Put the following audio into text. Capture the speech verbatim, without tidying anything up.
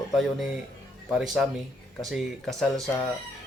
Tayo ni Parisami kasi kasal sa.